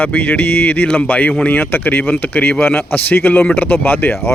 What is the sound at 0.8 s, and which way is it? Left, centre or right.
Speech, centre.